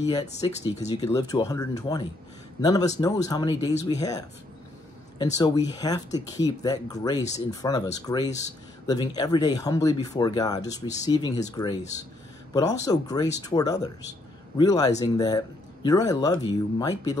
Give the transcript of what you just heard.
At 60 because you could live to 120. None of us knows how many days we have. And so we have to keep that grace in front of us, grace living every day humbly before God, just receiving his grace, but also grace toward others, realizing that your I love you might be the